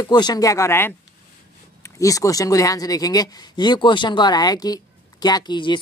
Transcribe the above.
Question क्या कर रहा है, इस क्वेश्चन को ध्यान से देखेंगे। ये क्वेश्चन कह रहा है कि क्या कीजिए।